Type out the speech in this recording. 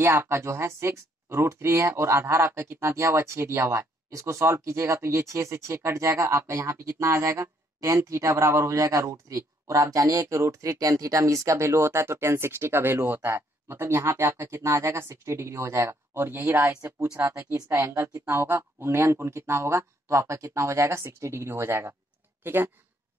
ये आपका जो है 6 √3 है और आधार आपका कितना दिया हुआ है, 6 दिया हुआ है। इसको सॉल्व कीजिएगा तो ये 6 से 6 कट जाएगा, आपका यहाँ पे कितना आ जाएगा, टेन थीटा बराबर हो जाएगा √3। और आप जानिए कि √3 टेन थीटा में इसका वैल्यू होता है तो टेन 60 का वैल्यू होता है, मतलब यहाँ पे आपका कितना आ जाएगा, 60 डिग्री हो जाएगा। और यही रहा, इससे पूछ रहा था कि इसका एंगल कितना होगा, उन्नयन कोण कितना होगा, तो आपका कितना हो जाएगा, 60 डिग्री हो जाएगा, ठीक है।